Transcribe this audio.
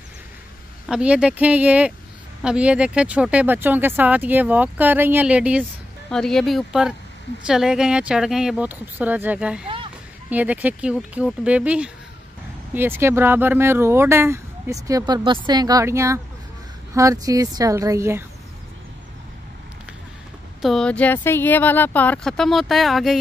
अब ये देखें छोटे बच्चों के साथ ये वॉक कर रही हैं लेडीज़, और ये भी ऊपर चले गए हैं, चढ़ गए हैं। ये बहुत खूबसूरत जगह है। ये देखें cute cute baby. ये इसके बराबर में रोड है, इसके ऊपर बसें, गाड़ियाँ, हर चीज़ चल रही है। तो जैसे ये वाला पार्क ख़त्म होता है, आगे।